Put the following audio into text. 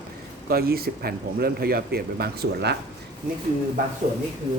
ก็ 20 แผ่นผมเริ่มทยอยเปลี่ยนไปบางส่วนละ นี่คือบางส่วนนี่คือ